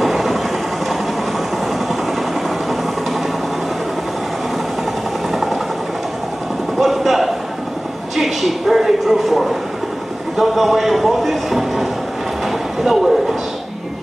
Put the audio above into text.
What's that? Cheat sheet barely drew for it. You don't know where your boat is? You know where it is.